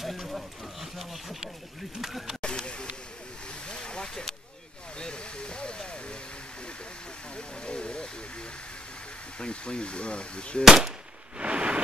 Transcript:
I like that. The thing slings the shit.